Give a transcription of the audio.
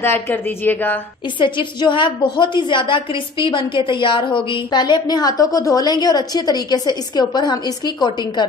Add कर दीजिएगा। इससे चिप्स जो है बहुत ही ज्यादा क्रिस्पी बनके तैयार होगी। पहले अपने हाथों को धो लेंगे और अच्छे तरीके से इसके ऊपर हम इसकी कोटिंग कर